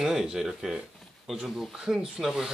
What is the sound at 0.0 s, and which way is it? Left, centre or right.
Speech, centre.